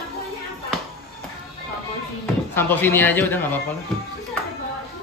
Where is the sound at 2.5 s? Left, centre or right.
Centre.